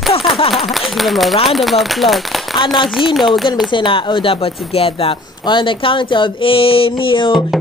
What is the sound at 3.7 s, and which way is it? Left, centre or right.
Speech, left.